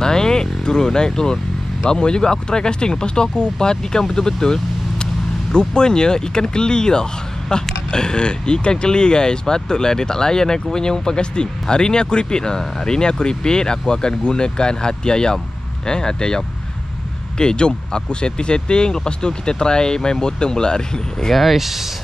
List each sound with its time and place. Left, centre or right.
0.0 s vehicle: centre
1.9 s speech: left
21.3 s speech: centre